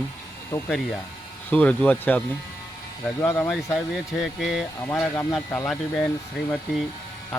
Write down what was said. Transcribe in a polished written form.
ટોકરિયા. શું રજૂઆત છે આપની? રજૂઆત અમારી સાહેબ એ છે કે અમારા ગામના તલાટીબેન શ્રીમતી.